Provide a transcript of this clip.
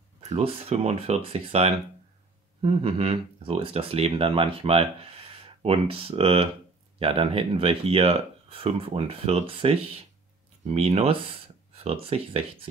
plus 45 sein. So ist das Leben dann manchmal. Und ja, dann hätten wir hier 45 minus 40, 60.